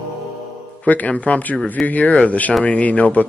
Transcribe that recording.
Quick impromptu review here of the Xiaomi Mi Notebook